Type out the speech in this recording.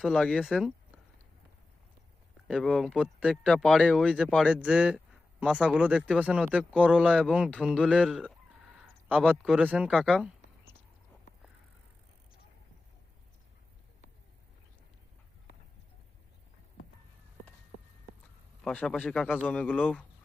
লাগিয়েছেন এবং প্রত্যেকটা পাড়ে ওই যে পাড়ের যে মাছাগুলো দেখতে পাচ্ছেন ওতে করলা এবং ধুন্দুলের আবাদ করেছেন কাকা। পাশাপাশি কাকা জমিগুলোও